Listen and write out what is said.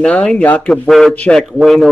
9, Jakub Voracek, Wayne.